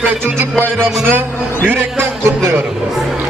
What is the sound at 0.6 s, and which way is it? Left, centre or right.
Speech, right.